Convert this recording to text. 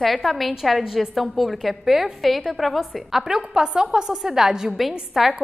Certamente a área de gestão pública é perfeita para você. A preocupação com a sociedade e o bem-estar